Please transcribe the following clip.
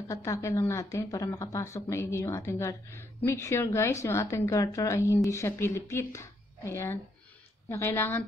Katakin lang natin para makapasok maigi yung ating garter. Make sure guys, yung ating garter ay hindi siya pilipit. Ayan. Kaya kailangan.